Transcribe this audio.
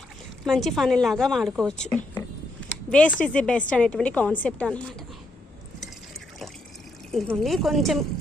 మంచి ఫనల్ లాగా వాడుకోవచ్చు. Waste is the best అనేటువంటి కాన్సెప్ట్ అనమాట. ఇదిగోండి, కొంచెం.